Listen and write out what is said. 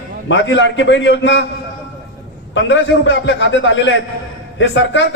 माझी लाडकी बहीण योजना 1500 रुपये आपल्या खात्यात आलेले आहेत. हे सरकार.